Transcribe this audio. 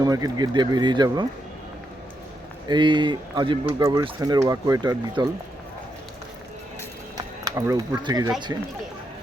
Market gate দিয়ে বেরিয়ে যাব। এই আজিমপুর কবরস্থানের ওয়াকওয়েটা দ্বিতল, আমরা উপর থেকে যাচ্ছি।